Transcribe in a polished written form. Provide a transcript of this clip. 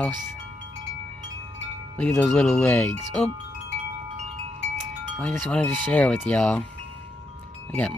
Look at those little legs. Oh, I just wanted to share with y'all. We got